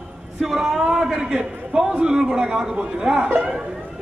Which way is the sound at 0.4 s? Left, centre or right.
Centre.